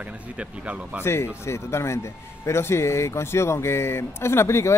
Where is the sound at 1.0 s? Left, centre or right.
Left.